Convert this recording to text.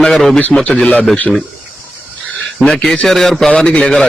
Nagar OBC Morcha జిల్లా అధ్యక్షుని. నేను కేసీఆర్ గారు ప్రధానికి లేఖ.